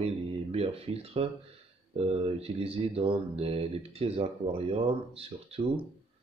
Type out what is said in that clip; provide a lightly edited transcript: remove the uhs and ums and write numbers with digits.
Les meilleurs filtres utilisés dans les petits aquariums surtout.